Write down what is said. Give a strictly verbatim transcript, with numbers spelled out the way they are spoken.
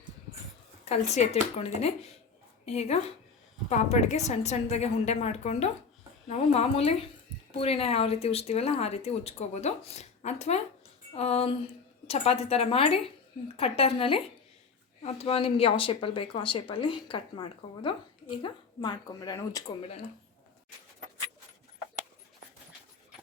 ಕಲಸಿ ಎತ್ತಿಟ್ಕೊಂಡಿದ್ದೀನಿ. ಈಗ ಪಾಪಡ್ಗೆ ಸಣ್ಣ ಸಣ್ಣದಾಗೆ ಉಂಡೆ ಮಾಡಿಕೊಂಡು ನಾವು ಮಾಮೂಲಿ ಪೂರಿನ ಯಾವ ರೀತಿ ಉಜ್ತೀವಲ್ಲ ಆ ರೀತಿ ಉಜ್ಕೋಬೋದು, ಅಥವಾ ಚಪಾತಿ ಥರ ಮಾಡಿ ಕಟ್ಟರ್ನಲ್ಲಿ, ಅಥವಾ ನಿಮ್ಗೆ ಯಾವ ಶೇಪಲ್ಲಿ ಬೇಕೋ ಆ ಶೇಪಲ್ಲಿ ಕಟ್ ಮಾಡ್ಕೋಬೋದು. ಈಗ ಮಾಡ್ಕೊಂಬಿಡೋಣ, ಉಜ್ಕೊಂಬಿಡೋಣ.